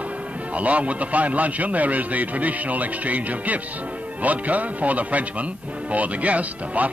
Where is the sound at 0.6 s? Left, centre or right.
Right.